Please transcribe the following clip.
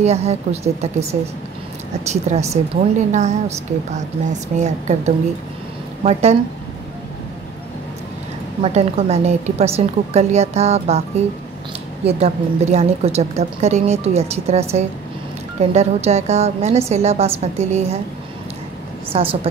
लिया है। कुछ देर तक इसे अच्छी तरह से भून लेना है। उसके बाद मैं इसमें ऐड कर दूँगी मटन। मटन को मैंने 80% कुक कर लिया था। बाकी ये दम बिरयानी को जब दम करेंगे तो ये अच्छी तरह से टेंडर हो जाएगा। मैंने सेला बासमती ली है, 750।